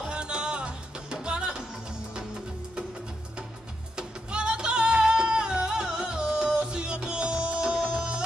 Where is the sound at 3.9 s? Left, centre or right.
Centre.